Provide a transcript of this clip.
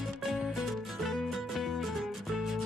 (no speech)